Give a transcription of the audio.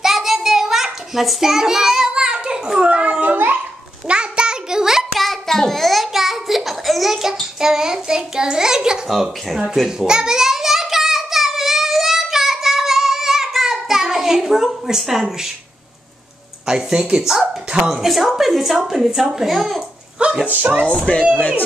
Let's stand him up. Okay, good boy. Is that Hebrew or Spanish? I think it's tongue. It's open, it's open, it's open. No. Look, it's short hold it. Let's